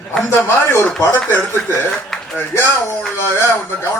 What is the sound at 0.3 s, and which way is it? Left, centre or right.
Speech, left.